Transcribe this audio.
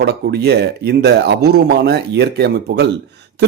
கூடிய இந்த அபூர்வமான இயற்கை அமைப்புகள்.